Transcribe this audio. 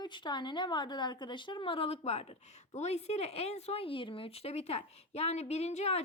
3 tane ne vardır arkadaşlar? Aralık vardır. Dolayısıyla en son 23'te biter. Yani birinci.